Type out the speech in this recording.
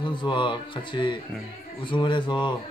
선수와 같이 우승을 해서.